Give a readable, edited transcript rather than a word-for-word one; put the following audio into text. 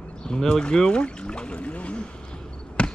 Another good one. Another good one.